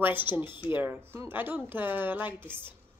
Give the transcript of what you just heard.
Question here. I don't like this.